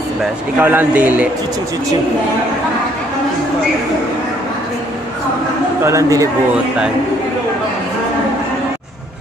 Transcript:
Besh. Ikaw lang dili. Chiching chiching. Ikaw lang dili buotan.